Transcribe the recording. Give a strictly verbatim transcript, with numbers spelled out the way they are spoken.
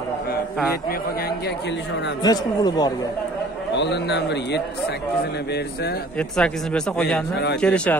Ha, pul yetmay qolganga kelishaveramiz. Necha pul puli borga? Oldindan bir yetti sakkizini bersa, Yetti sakkizini bersa, qolganini sharoit kelishadi.